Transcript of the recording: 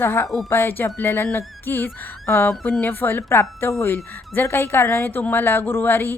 हा उपायाचे आपल्याला नक्कीच पुण्यफल प्राप्त होईल. जर काही कारणाने तुम्हाला गुरुवारी